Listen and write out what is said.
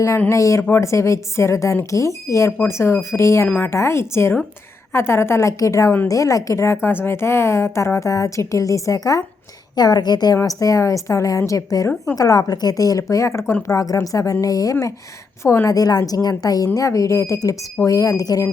వెంటనే ఎయిర్పోడ్స్ ఏవో ఇచ్చారు, దానికి ఎయిర్పోడ్స్ ఫ్రీ అనమాట ఇచ్చారు. ఆ తర్వాత లక్కీ డ్రా ఉంది. లక్కీ డ్రా కోసం అయితే తర్వాత చిట్టీలు తీసాక ఎవరికైతే ఏమొస్తాయో ఇస్తాంలే అని చెప్పారు. ఇంకా లోపలికైతే వెళ్ళిపోయి అక్కడ కొన్ని ప్రోగ్రామ్స్ అవన్నీ అయ్యాయి. ఫోన్ అది లాంచింగ్ అంతా అయ్యింది. ఆ వీడియో అయితే క్లిప్స్ పోయాయి, అందుకే నేను.